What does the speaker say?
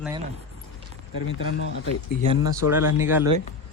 नाही ना. तर मित्रांनो, आता ह्यांना सोडायला निघालोय.